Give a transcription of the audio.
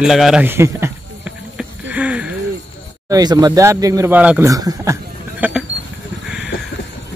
लगा रही है। इस मध्य देख मेरे बाड़ा।